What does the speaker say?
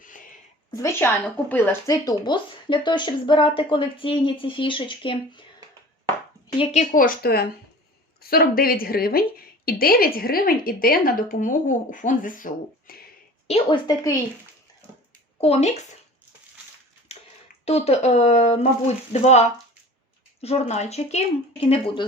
Звичайно, купила ж цей тубус для того, щоб збирати колекційні ці фішечки, який коштує 49 гривень, і 9 гривень іде на допомогу у фонд ЗСУ. І ось такий комікс. Тут, мабуть, два журнальчики, які не буду.